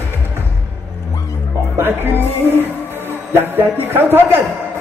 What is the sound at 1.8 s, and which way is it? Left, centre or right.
Music, right.